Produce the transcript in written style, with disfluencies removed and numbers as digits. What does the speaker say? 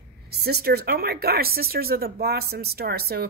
Sisters, oh my gosh, Sisters of the Blossom Star. So